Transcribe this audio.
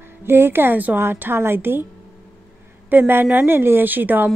လေးကန်စွာထားလိုက်သည်။ပင်ပန်းနွမ်းနယ်လျက်ရှိသောအမ